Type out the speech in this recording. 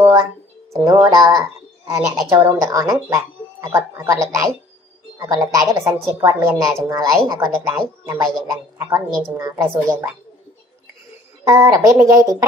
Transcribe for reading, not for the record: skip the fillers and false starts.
សំណួរដល់អ្នកដែលចូលរួមទាំងអស់ហ្នឹងបាទឲ្យគាត់លើកដៃឲ្យគាត់លើកដៃទៅបើសិនជាគាត់មានចម្ងល់អីឲ្យគាត់លើកដៃដើម្បីយើងដឹងថាគាត់មានចម្ងល់ត្រូវសួរយើងបាទ។របៀបនិយាយទី